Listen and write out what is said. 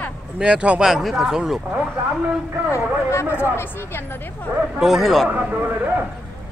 แม่ท้องว่างคือผสมลูก ว่าผสมได้ 4 เดือนแล้วเด้พ่อ โตให้หลอด